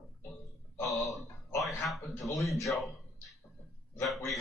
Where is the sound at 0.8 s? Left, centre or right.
Centre.